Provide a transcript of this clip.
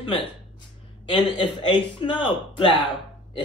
And it's a snow plow.